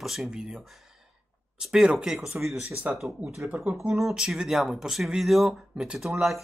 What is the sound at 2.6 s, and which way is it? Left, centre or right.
Speech, right.